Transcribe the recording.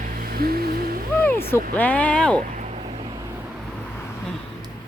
สุกแล้ว